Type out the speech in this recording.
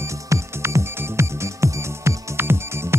(no speech)